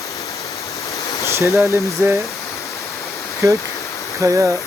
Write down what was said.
Şelalemize kök kaya.